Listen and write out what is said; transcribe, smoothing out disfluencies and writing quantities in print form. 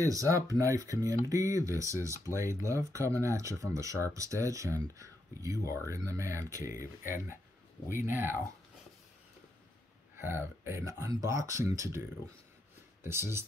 Is up, knife community? This is Bladelove coming at you from the sharpest edge, and you are in the man cave. And we now have an unboxing to do. This is